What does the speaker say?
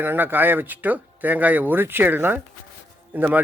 நல்லா காய வச்சுட்டு தேங்காயை உரிச்சேல்னா இந்த மாதிரி.